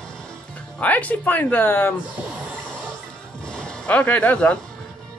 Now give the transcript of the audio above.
I actually find, okay, that's done.